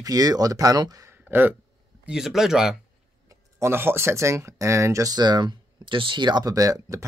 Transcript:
GPU or the panel, use a blowdryer on a hot setting and just heat it up a bit,